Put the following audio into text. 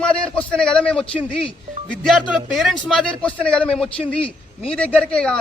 మా దగ్గరకు వస్తేనే కదా మేము వచ్చింది, విద్యార్థుల పేరెంట్స్ మా దగ్గరకు వస్తేనే కదా మేము వచ్చింది, మీ దగ్గరకే కాదు.